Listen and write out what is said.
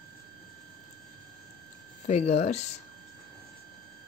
Figures.